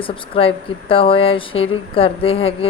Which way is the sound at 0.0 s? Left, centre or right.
Left.